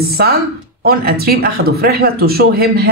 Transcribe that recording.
Son on a trip، أخده في رحلة، to show him.